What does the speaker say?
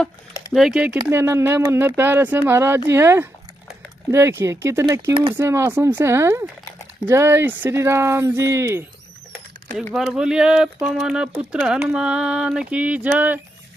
देखिए कितने नन्हे मुन्ने प्यारे से महाराज जी हैं। देखिए कितने क्यूट से मासूम से हैं। जय श्री राम जी। एक बार बोलिए पवन पुत्र हनुमान की जय।